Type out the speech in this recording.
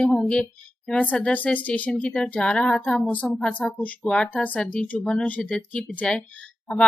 होंगे कि मैं सदर से स्टेशन की तरफ जा रहा था। मौसम खासा खुशगवार था। सर्दी चुभन और शिद्दत की बजाय हवा।